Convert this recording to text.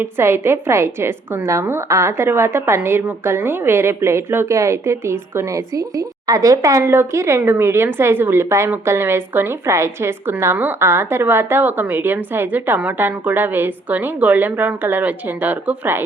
అయితే ఫ్రై చేసుకుందాము. ఆ తర్వాత పన్నీర్ ముక్కల్ని వేరే ప్లేట్లోకి అయితే తీసుకునేసి అదే ప్యాన్లోకి 2 మీడియం సైజు ఉల్లిపాయ ముక్కల్ని వేసుకొని ఫ్రై చేసుకుందాము. ఆ తర్వాత ఒక మీడియం సైజు టమోటాను కూడా వేసుకొని golden brown colour వచ్చేంత వరకు ఫ్రై.